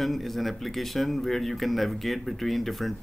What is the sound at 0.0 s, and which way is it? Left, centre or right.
Speech, centre.